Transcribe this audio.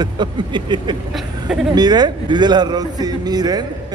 Miren, miren, dice la Roxy, miren.